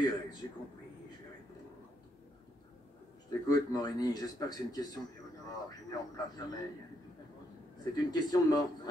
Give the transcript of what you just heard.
Rex, j'ai compris, je vais répondre. Je t'écoute, Morini. J'espère que c'est une question de vie ou de mort. J'étais en plein sommeil. C'est une question de mort.